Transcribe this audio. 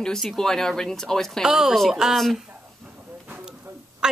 Do a sequel. I know everybody's always clamoring for sequels.